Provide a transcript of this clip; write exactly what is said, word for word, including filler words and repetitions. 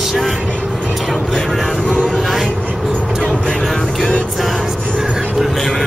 Don't blame it on the moonlight. Don't blame it on the good times. Blame it.